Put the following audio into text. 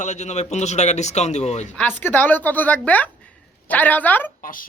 জন্য ভাই 1500 টাকা ডিসকাউন্ট দিব ভাই। আজকে তাহলে কত থাকবে? 4500।